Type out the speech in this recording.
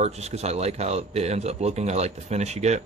Just because I like how it ends up looking. I like the finish you get.